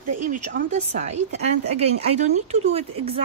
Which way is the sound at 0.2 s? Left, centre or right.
Right.